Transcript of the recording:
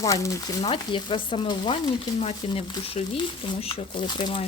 Ванній кімнаті, якраз саме в ванній кімнаті, не в душовій, тому що коли приймаєш